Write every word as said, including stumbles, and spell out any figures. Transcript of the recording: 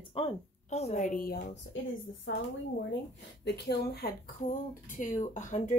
It's on. Alrighty, y'all. So it is the following morning. The kiln had cooled to a hundred.